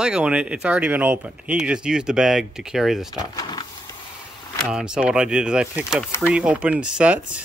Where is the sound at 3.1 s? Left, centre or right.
Centre.